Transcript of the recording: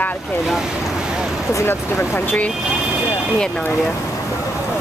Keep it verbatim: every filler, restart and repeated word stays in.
Vatican, because you know it's a different country, and he had no idea.